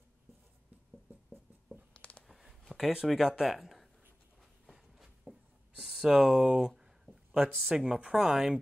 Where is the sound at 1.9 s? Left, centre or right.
Left.